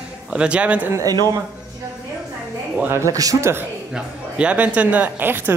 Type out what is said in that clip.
Want jij bent een enorme... Oh, ruikt lekker zoetig. Ja. Jij bent een echte